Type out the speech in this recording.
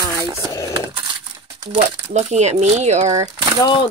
Eyes. What, looking at me or? No,